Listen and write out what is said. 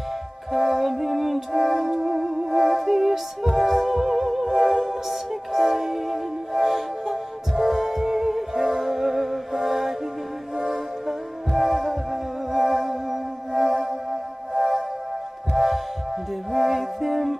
Come into these arms again and lay your body down. The rhythm.